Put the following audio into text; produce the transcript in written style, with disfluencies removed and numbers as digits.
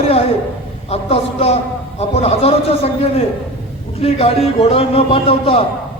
आहे. आता सुद्धा आपण हजारोच्या संख्येने कुठली गाडी घोडा न पाठवता.